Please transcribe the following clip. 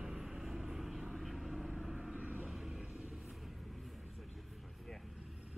Nie.